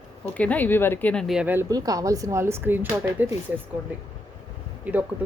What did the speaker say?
ఓకేనా? ఇవి వరకేనండి అవైలబుల్. కావాల్సిన వాళ్ళు స్క్రీన్ షాట్ అయితే తీసేసుకోండి. ఇది ఒకటి.